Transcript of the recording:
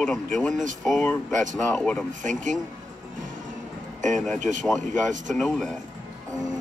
What I'm doing this for. That's not what I'm thinking. And I just want you guys to know that.